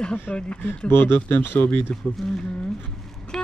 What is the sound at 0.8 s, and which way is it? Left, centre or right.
Speech, left.